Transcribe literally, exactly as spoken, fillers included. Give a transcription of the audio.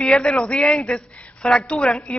Pierden los dientes, fracturan y